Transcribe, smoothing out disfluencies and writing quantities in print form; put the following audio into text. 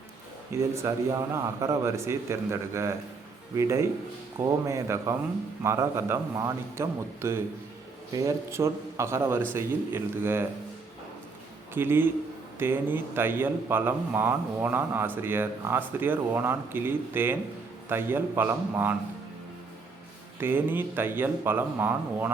இதில் சரியான அகர வரிசையை தேர்ந்தெடுக. விடை கோமேதகம், மரகதம், மாணிக்கம், முத்து. பெயர்ச்சொற் அகரவரிசையில் எழுதுக. கிளி, தேனீ, தையல், பழம், மான், ஓணான், ஆசிரியர். ஆசிரியர், ஓணான், கிளி, தேன், தையல், பழம், மான். தேனீ, தையல், பழம், மான், ஓணான்.